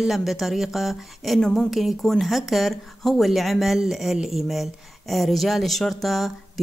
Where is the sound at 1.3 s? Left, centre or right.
Centre.